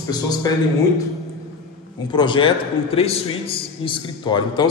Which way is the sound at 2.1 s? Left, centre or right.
Centre.